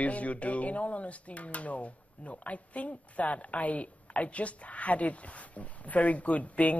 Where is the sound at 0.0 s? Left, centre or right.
Left.